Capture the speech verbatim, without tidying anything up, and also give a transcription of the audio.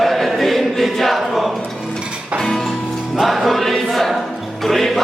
Перед тим дитятком на колінця.